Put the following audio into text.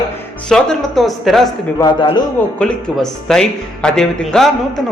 సోదరులతో స్థిరాస్తి వివాదాలు ఓ కొలిక్కి వస్తాయి. అదేవిధంగా నూతన